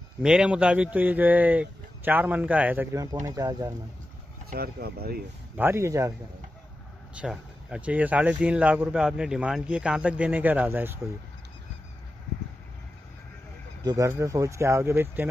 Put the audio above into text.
मेरे मुताबिक तो ये जो है 4 मन का है तकरीबन, 3.75 4 मन। 4 का भारी है। भारी है 4 का। अच्छा, ये 3.5 लाख रुपए आपने डिमांड की है, कहाँ तक देने का इरादा है इसको? ये जो घर से सोच के आओगे भाई इतने में।